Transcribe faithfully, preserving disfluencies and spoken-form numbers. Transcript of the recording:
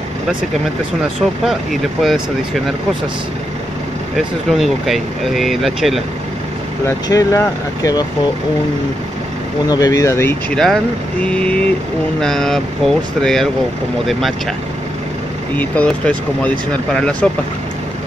Básicamente es una sopa y le puedes adicionar cosas. Eso es lo único que hay. Eh, la chela. La chela, aquí abajo un, una bebida de Ichiran y una postre, algo como de matcha. Y todo esto es como adicional para la sopa.